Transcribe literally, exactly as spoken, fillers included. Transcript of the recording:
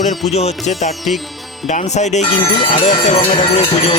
ঠাকুরের পুজো হচ্ছে, তার ঠিক ডান সাইডেই কিন্তু আরও একটা গঙ্গা ঠাকুরের পুজো।